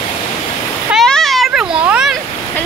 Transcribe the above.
Hello everyone! And